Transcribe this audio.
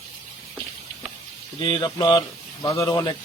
এটির আপনার বাজারে অনেক।